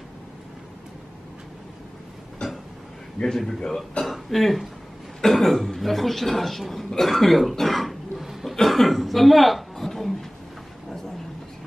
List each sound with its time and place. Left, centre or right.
2.4 s a sound: left
3.2 s a man's voice: centre
8.5 s throat clearing: centre